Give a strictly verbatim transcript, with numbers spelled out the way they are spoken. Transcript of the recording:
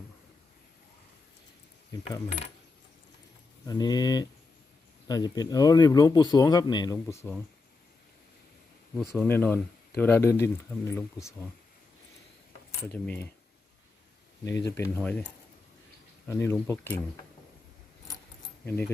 เป็นพระใหม่ อันนี้ น่าจะเป็นโอ้นี่หลวงปู่สวงครับนี่หลวงปู่สวง หลวงปู่สวงแน่นอน เทวดาเดินดินครับนี่หลวงปู่สวง ก็จะมี นี่ก็จะเป็นหอยนี่ อันนี้หลวงพ่อกิ่ง อันนี้ก็